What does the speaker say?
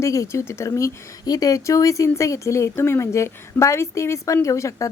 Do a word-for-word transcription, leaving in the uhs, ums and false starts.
घ्यायची होती, तर मी इथे चोवीस इंच घेतलेली आहे. तुम्ही म्हणजे बावीस तेवीस पण घेऊ शकता.